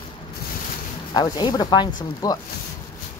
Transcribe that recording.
I was able to find some books.